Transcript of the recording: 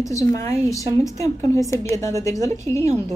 Demais. Tinha muito tempo que eu não recebia nada deles. Olha que lindo.